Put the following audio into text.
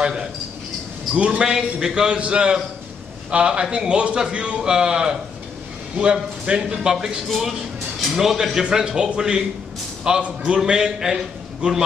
That. Gourmet, because I think most of you who have been to public schools know the difference, hopefully, of gourmet and gourmand.